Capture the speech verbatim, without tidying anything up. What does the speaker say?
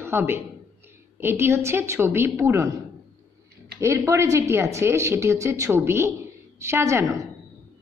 হবে। এটি হচ্ছে ছবি পূরণ। এরপরে যেটি আছে সেটি হচ্ছে ছবি সাজানো।